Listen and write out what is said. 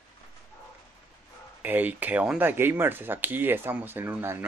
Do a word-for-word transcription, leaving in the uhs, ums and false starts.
Hey, ¿qué onda, gamers? Es aquí, estamos en una nueva.